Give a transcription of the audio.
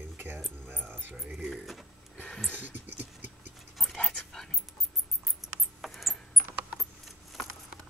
Cat and mouse right here. Oh, that's funny.